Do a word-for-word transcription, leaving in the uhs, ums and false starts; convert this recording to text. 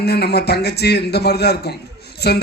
நம்ம தங்கச்சி இந்த மாதிரி தான் இருக்கும். ஸோ.